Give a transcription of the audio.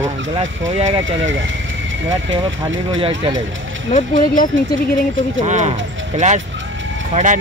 हाँ, गिलास हो जाएगा चलेगा, गिलास टेबल खाली भी हो जाएगा चलेगा। मतलब पूरे गिलास नीचे भी गिरेंगे तो भी चलेगा। हाँ, गिलास खड़ा।